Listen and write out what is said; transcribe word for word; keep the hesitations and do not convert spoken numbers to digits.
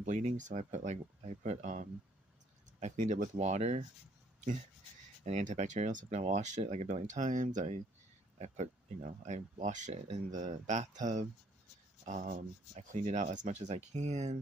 Bleeding, so I put like, I put, um, I cleaned it with water and antibacterial stuff, and I washed it like a billion times. I, I put, you know, I washed it in the bathtub. Um, I cleaned it out as much as I can.